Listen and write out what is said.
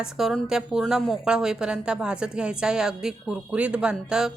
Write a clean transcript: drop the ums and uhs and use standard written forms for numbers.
करून त्या पूर्ण मोकळा होईपर्यंत भाजत घ्यायचा आहे. अगदी कुरकुरीत बनतं.